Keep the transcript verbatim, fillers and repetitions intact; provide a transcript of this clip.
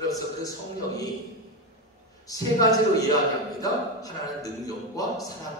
그래서 그 성령이 세 가지로 이야기합니다. 하나는 능력과 사랑.